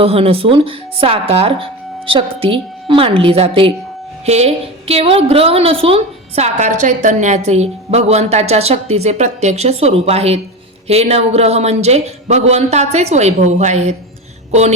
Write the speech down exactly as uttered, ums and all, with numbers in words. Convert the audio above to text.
नसून साकार शक्ती मानली जाते. हे केवळ ग्रह नसून साकार चैतन्याचे, भगवंताच्या शक्तीचे प्रत्यक्ष स्वरूप आहेत. हे नवग्रह म्हणजे भगवंताचेच वैभव आहेत. कोणी.